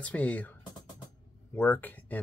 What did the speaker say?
Lets me work in